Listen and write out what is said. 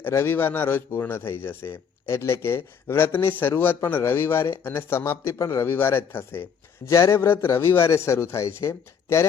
રવિવારના રોજ પૂર્ણ થઈ જશે. એટલે કે વ્રતની શરૂઆત પણ રવિવારે અને સમાપ્તિ પણ રવિવારે જ થશે. જ્યારે વ્રત રવિવારે શરૂ થાય છે ત્યારે